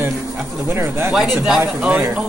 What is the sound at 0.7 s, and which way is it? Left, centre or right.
Speech, right.